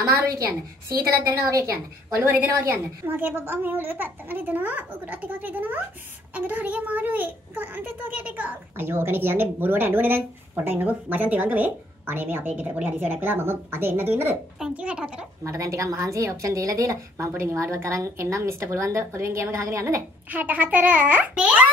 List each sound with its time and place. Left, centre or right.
0.0 s a woman's voice: right
2.1 s a woman's voice: right
8.7 s a woman's voice: right
14.7 s speech: centre
15.4 s a woman's voice: right
20.2 s a child's voice: right